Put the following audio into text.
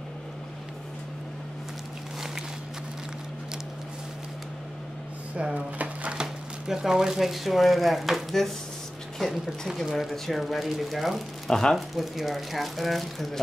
So you have to always make sure that with this kit in particular that you're ready to go with your catheter, because it